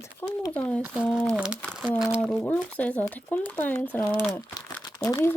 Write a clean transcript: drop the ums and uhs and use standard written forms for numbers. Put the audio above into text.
태권도장에서 제가 로블록스에서 태권도 다니는 사람 어디서.